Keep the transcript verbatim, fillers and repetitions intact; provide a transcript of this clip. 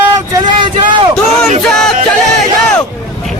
चले जाओ। तुम सब चले जाओ।